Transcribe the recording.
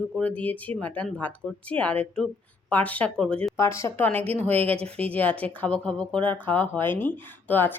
করে দিয়েছি, মাটন ভাত করছি আর একটু পাট শাক করবো। যে পাট শাকটা অনেকদিন হয়ে গেছে ফ্রিজে আছে, খাবো খাবো করে আর খাওয়া হয়নি। তো আজকে।